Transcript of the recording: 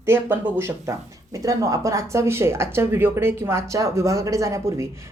ते आपण बघू शकता. मित्रांनो, आपण आजचा विषय, आजच्या व्हिडिओकडे किंवा आजच्या विभागाकडे जाण्यापूर्वी.